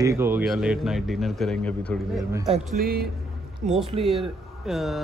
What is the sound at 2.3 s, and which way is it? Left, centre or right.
Speech, centre.